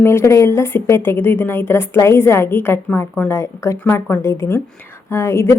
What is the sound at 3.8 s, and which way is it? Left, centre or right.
Speech, left.